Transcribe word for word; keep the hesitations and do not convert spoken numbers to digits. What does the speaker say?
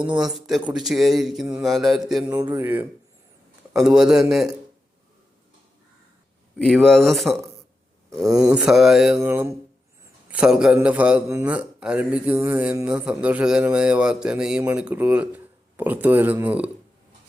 മൂന്ന് മാസത്തെ കുടിശ്ശികയായിരിക്കുന്ന നാലായിരത്തി എണ്ണൂറ് രൂപയും അതുപോലെ തന്നെ വിവാഹ സ- സഹായങ്ങളും സർക്കാരിന്റെ ഭാഗത്തുനിന്ന് ആരംഭിക്കുന്നു എന്ന സന്തോഷകരമായ വാർത്തയാണ് ഈ മണിക്കൂറുകൾ പുറത്തു വരുന്നത്.